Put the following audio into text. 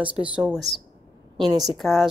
Das pessoas. E nesse caso,